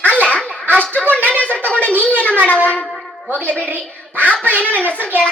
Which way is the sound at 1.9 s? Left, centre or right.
Left.